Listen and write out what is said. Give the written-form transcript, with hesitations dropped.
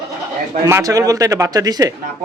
মা ছাগল বলতে এটা বাচ্চা দিছে? না।